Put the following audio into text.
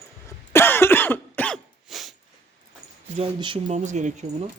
Güzel bir dişi bulmamız gerekiyor buna.